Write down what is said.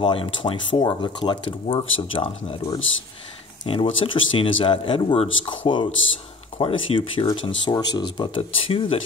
Volume 24 of the collected works of Jonathan Edwards. And what's interesting is that Edwards quotes quite a few Puritan sources, but the two that